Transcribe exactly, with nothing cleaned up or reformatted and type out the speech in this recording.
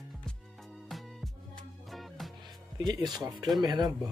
देखिए इस सॉफ्टवेयर में है ना।